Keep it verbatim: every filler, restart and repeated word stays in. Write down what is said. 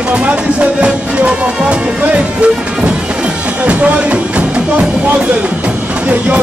Η μαμά της ΕΔΕΜ και ο παπάς του Facebook, με κόρη top model και γιο.